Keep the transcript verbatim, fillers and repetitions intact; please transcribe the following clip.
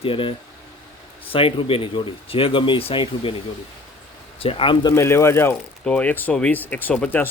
અત્યારે સાઠ રૂપિયાની જોડી, જે ગમે એ સાઠ રૂપિયાની જોડી. જે આમ તમે લેવા જાઓ તો એકસો વીસ, એકસો પચાસ.